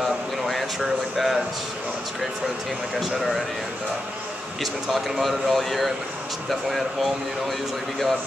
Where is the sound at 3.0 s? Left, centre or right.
Centre.